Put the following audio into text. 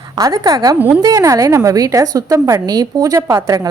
அதுக்காக முந்தைய நாளே நம்ம வீட்டை சுத்தம் பண்ணி பூஜை பாத்திரங்கள்.